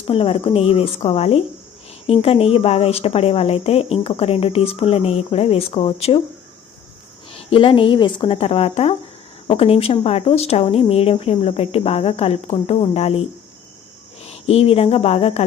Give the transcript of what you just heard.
స్పూన్ల వరకు నెయ్యి వేసుకోవాలి. ఇంకా నెయ్యి బాగా ఇష్టపడే వాళ్ళైతే ఇంకొక 2 టీ స్పూన్ల నెయ్యి కూడా వేసుకోవచ్చు. ఇలా నెయ్యి వేసుకున్న తర్వాత ఒక నిమిషం పాటు స్టవ్ని మీడియం ఫ్లేమ్లో పెట్టి బాగా కలుపుకుంటూ ఉండాలి. ఈ విధంగా బాగా